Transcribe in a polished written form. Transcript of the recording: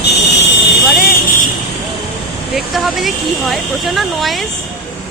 এবারে দেখতে হবে যে কি হয়। প্রচণ্ড নয়েজ।